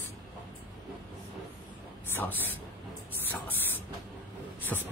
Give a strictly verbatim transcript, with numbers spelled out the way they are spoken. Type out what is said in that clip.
サス、サス、サス。